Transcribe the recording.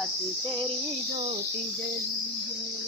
तेरी ज्योति जली।